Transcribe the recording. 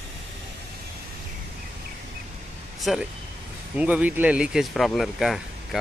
சரி, உங்கள் வீட்டில் லீக்கேஜ் ப்ராப்ளம் இருக்கா?